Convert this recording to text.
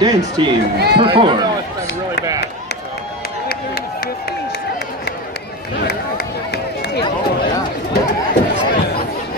Dance team performs. Really bad.